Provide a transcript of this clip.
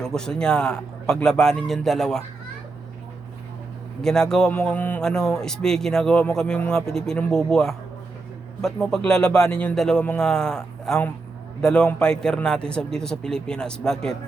Gusto niya paglabanin yung dalawa. Ginagawa mo kang ano, SB, ginagawa mo kami mga Pilipinong bobo ah. Ba't mo paglalabanin yung dalawa ang dalawang fighter natin dito sa Pilipinas? Bakit?